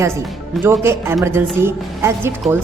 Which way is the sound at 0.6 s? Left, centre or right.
Centre.